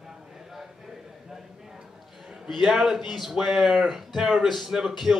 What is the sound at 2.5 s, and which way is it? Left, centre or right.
A man's voice, centre.